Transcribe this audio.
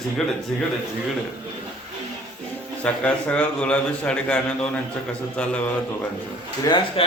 झिगड झिगड झिगड. सकाळ सकाळ गुलाबी साडी गाणं लावून यांचं कसं चाललं बघा दोघांचं. प्रियांश काय?